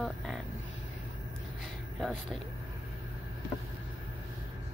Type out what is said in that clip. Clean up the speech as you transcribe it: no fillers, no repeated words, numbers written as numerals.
And go to sleep.